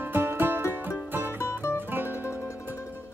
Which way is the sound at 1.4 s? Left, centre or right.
Left.